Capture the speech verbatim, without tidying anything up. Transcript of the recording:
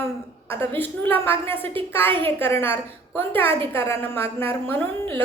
आता विष्णूला मागण्यासाठी काय हे करणार, कोणत्या अधिकारानं मागणार, म्हणून.